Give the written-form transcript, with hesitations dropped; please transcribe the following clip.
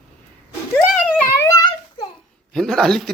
என்னடா அள்ளி.